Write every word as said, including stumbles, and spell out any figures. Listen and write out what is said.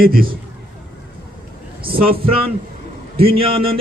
Nedir? Safran dünyanın